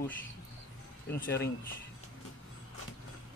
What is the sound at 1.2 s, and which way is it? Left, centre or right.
Speech, left.